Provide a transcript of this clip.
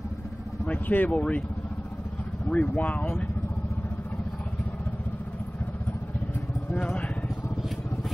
My cable rewound. Now,